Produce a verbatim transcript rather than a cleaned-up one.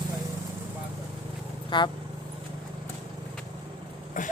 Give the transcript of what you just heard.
ครับ